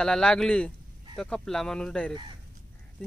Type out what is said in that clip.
त्याला लागली तर खपला माणूस डायरेक्ट.